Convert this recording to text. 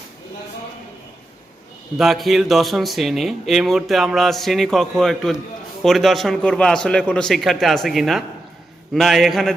দাখিল দশম শ্রেণী। এই মুহূর্তে আমরা শ্রেণীকক্ষ একটু পরিদর্শন করব, আসলে কোনো শিক্ষার্থী আছে কিনা। না, এখানে।